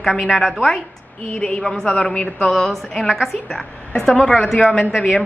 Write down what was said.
Caminar a Dwight y de ahí vamos a dormir todos en la casita. Estamos relativamente bien.